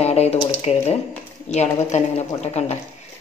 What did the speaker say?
Add ചെയ്ത് കൊടുക്കരുത്. ഈ അളവ് തന്നെ ഇങ്ങനെ പോട്ടെ. കണ്ട.